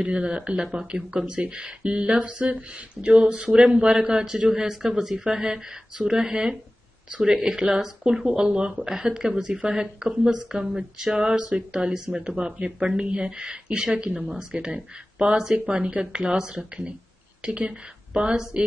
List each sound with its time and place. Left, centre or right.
0.0 s speech: right
8.9 s speech: centre
14.1 s speech: centre
14.5 s speech: right